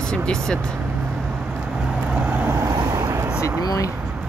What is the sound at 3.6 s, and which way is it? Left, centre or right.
Speech, left.